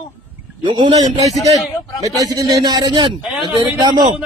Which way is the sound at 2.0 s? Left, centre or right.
Right.